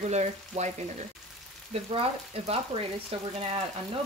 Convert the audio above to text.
Regular white vinegar. The broth evaporated, so we're gonna add another.